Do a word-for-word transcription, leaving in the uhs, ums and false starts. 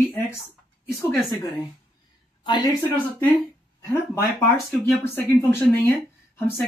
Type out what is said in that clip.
X, इसको कैसे करें? आईलेट से कर सकते हैं, है ना, बाय पार्ट्स, क्योंकि यहाँ पर सेकंड फंक्शन नहीं है, हम।